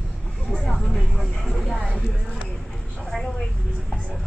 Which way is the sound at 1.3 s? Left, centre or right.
Centre.